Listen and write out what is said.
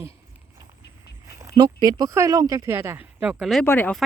นกเป็ดบ่เคยลงจักเทื่อจ้ะดอกก็เลยบ่ได้เอาไฟ